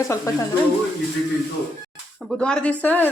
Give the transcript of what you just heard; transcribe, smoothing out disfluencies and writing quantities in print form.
ಸ್ವಲ್ಪ ತಂದ್ರೆ. ಇಟ್ಟಿಟ್ಟು. ಬುಧವಾರ ದಿವಸ.